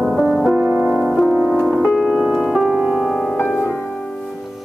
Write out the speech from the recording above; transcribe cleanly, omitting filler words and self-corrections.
(no speech)